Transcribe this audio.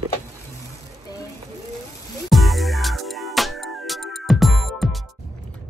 Thank you.